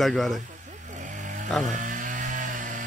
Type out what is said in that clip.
Agora. Olha lá.